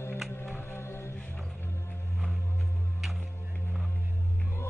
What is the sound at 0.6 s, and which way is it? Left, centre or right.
Music, left.